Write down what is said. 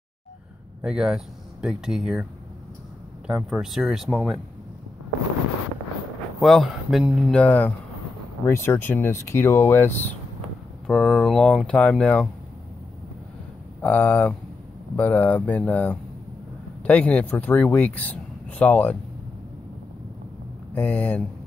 Hey guys, Big T here. Time for a serious moment. Well, been researching this KetoOS for a long time now. But I've been taking it for 3 weeks solid. And